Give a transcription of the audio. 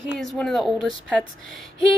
He is one of the oldest pets. He